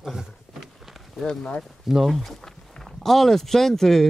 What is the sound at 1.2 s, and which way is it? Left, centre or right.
Speech, centre.